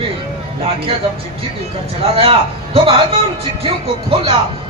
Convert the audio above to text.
डाकिया जब चिट्ठी देकर चला गया तो बाद में उन चिट्ठियों को खोला।